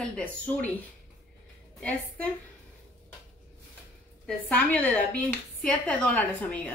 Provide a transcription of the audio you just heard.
El de Suri. Este. De Sammy o de David. $7, amigas.